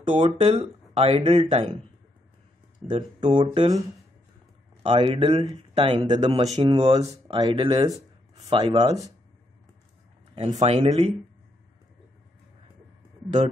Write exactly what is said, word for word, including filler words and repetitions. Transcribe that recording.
Total idle time, the total idle time that the machine was idle is five hours. And finally, the